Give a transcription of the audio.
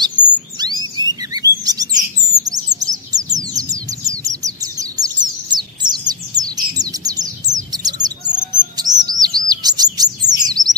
(no speech)